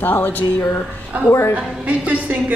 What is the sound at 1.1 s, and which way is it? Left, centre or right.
A woman's voice, right.